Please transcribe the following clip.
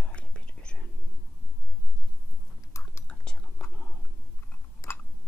Böyle bir ürün. Açalım bunu.